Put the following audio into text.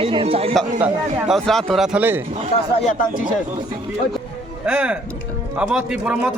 Tao sra tora thole. Abo Tipra Motha.